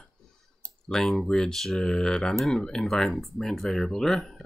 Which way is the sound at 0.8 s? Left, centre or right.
Centre.